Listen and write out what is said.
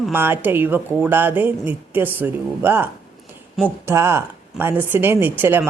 മാറ്റം ഇവ കൂടാതെ നിത്യസ്വരൂപ. മുക്ത മനസ്സിനെ നിശ്ചലമാ.